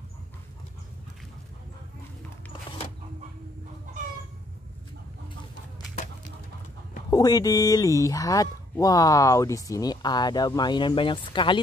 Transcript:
Widih, lihat. Wow, di sini ada mainan banyak sekali.